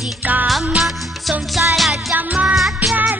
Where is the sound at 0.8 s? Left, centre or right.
Centre.